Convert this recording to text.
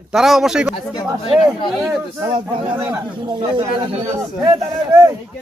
তারা অবশ্যই।